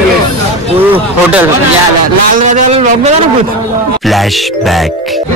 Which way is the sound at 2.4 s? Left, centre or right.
Right.